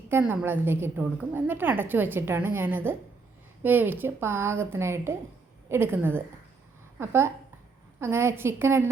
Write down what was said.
Chicken നമ്മളതിലേക്ക് ഇട്ട് കൊടുക്കും. എന്നിട്ട് അടച്ചു വച്ചിട്ടാണ് ഞാനത് വേവിച്ച് പാകത്തിനായിട്ട് എടുക്കുന്നത്. അപ്പോൾ അങ്ങനെ ചിക്കനെല്ലാം.